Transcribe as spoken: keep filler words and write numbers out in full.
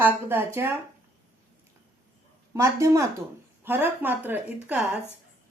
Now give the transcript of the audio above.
कागदाच्या माध्यमातून. फरक मात्र इतकाच.